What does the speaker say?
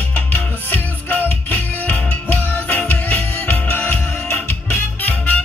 The Cisco Kid was a friend of mine.